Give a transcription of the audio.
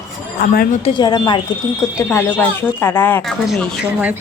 আমার মতো যারা মার্কেটিং করতে ভালোবাসো তারা এখন এই সময়।